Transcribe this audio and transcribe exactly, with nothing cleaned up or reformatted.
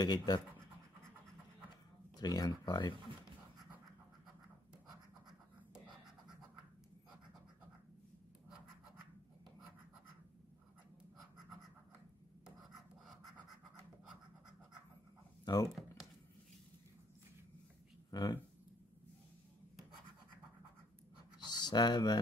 Duplicate that. Three and five. No. Huh? Seven.